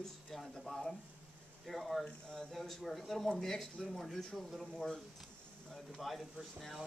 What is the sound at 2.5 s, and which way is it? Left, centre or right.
Speech, centre.